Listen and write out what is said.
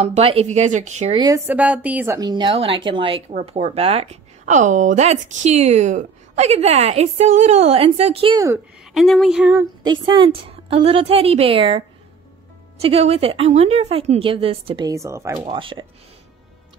But if you guys are curious about these, let me know and I can like report back. Oh, that's cute. Look at that. It's so little and so cute. And then they sent a little teddy bear to go with it. I wonder if I can give this to Basil if I wash it.